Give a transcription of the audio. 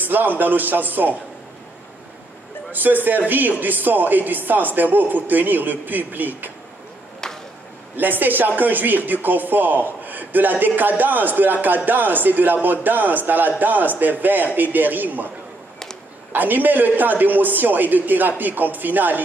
Slam dans nos chansons. Se servir du son et du sens des mots pour tenir le public. Laisser chacun jouir du confort, de la décadence, de la cadence et de l'abondance dans la danse des vers et des rimes. Animer le temps d'émotion et de thérapie comme finalité.